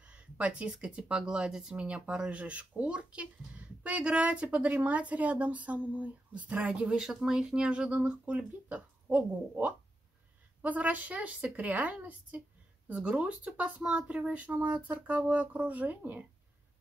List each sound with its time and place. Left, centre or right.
0.0 s speech: centre